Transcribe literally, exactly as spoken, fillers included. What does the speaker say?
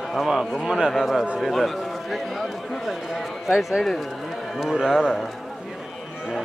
ఆమా గుమ్మనే రారా Sridhar. Side side నువ్వు రారా.